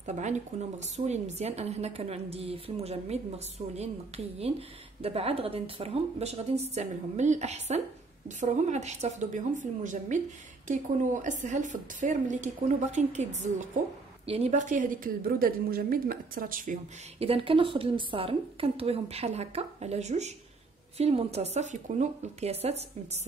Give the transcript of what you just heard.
طبعا يكونوا مغسولين مزيان. أنا هنا كانوا عندي في المجمد مغسولين نقيين. دابا عاد غادي نضفرهم باش غادي نستعملهم. من الأحسن ضفروهم عاد احتفظوا بهم في المجمد، كيكونوا أسهل في الضفير ملي كيكونوا باقيين كيتزلقوا، يعني باقي هذيك البرودة ديال المجمد ما اثرتش فيهم. إذا كناخذ المصارن كنطويهم بحال هكا على جوج في المنتصف، يكونوا القياسات.